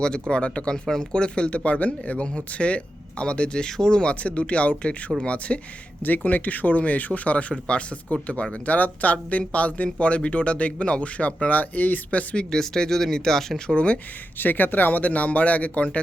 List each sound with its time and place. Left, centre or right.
0.0 s speech: left
6.0 s speech: left
8.5 s speech: left
12.5 s speech: centre
13.7 s speech: left
14.3 s speech: left